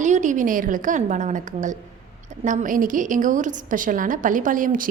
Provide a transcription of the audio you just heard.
Leo TV நேயர்களுக்கு அன்பான வணக்கங்கள். நம்ம இன்றைக்கி எங்கள் ஊர் ஸ்பெஷலான பள்ளிப்பாளையம்.